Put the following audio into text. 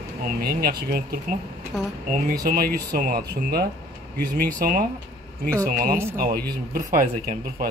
10 ming yaxshi ko'rinib turibmi? Ha. 10 ming so'm 100 so'm oladi. Shunda 100 ming so'm 1000 so'm oladimi? Ava, 100 ming 1% ekan, 1%.